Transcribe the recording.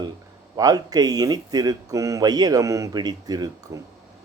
வாழ்க்கை இனித்திருக்கும், வையகமும் பிடித்திருக்கும்.